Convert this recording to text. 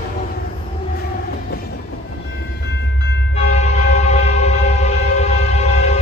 (no speech)